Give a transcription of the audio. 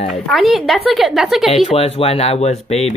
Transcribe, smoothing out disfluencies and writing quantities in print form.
I need. That's like a. It was when I was baby.